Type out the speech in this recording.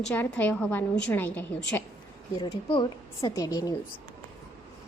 સંચાર થયો હોવાનું જણાઈ રહ્યું છે. Bureau report, Satya news.